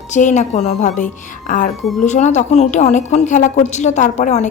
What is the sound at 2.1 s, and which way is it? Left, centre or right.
A woman's voice, left.